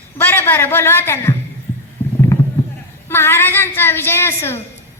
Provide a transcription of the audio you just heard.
बरं बरं, बोलवा त्यांना. महाराजांचा विजय असो.